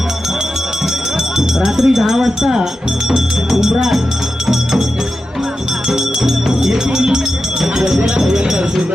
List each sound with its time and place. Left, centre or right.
1.4 s speech: centre
3.7 s speech: centre
5.9 s music: centre
8.0 s clink: centre